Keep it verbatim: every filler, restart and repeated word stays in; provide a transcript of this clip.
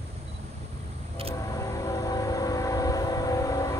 (no speech)